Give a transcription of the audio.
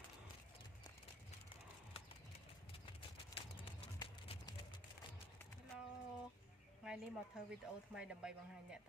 Hello ថ្ងៃនេះមកធ្វើវីដេអូថ្មីដើម្បីបង្ហាញអ្នក។